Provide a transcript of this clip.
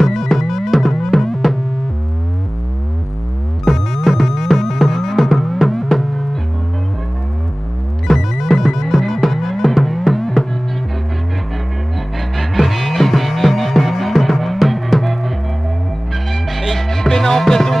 Ich bin auf der Suche.